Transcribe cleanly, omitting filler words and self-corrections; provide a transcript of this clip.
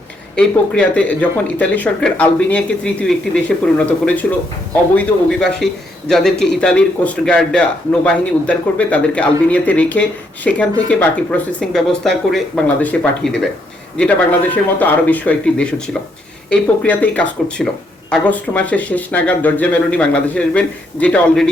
এই প্রক্রিয়াতে যখন ইতালি সরকার আলবেনিয়াকে তৃতীয় একটি দেশে পরিণত করেছিল, অবৈধ অভিবাসী যাদেরকে ইতালির কোস্টগার্ড নৌবাহিনী উদ্ধার করবে তাদেরকে আলবেনিয়াতে রেখে সেখান থেকে বাকি প্রসেসিং ব্যবস্থা করে বাংলাদেশে পাঠিয়ে দেবে, যেটা বাংলাদেশের মতো আরও বেশ কয়েকটি দেশও ছিল। এই প্রক্রিয়াতেই কাজ করছিল। আগস্ট মাসের শেষ নাগাদ জর্জিয়া মেলোনি বাংলাদেশে আসবেন, যেটা অলরেডি।